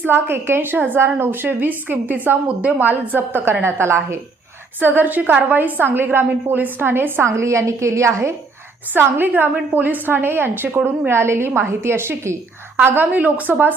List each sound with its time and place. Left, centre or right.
0.0 s a woman's voice: right
4.9 s a woman's voice: right
9.0 s a woman's voice: right
11.1 s a woman's voice: right
12.7 s a woman's voice: right